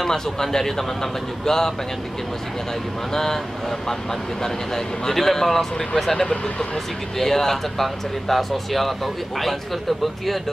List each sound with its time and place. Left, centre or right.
0.0 s speech: centre
3.1 s speech: centre
6.2 s speech: left
7.2 s speech: centre